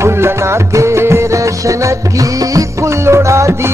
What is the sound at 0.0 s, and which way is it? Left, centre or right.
Music, right.